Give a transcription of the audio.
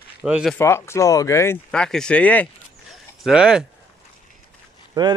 Where's the fox, Logan? I can see it. It's there. Where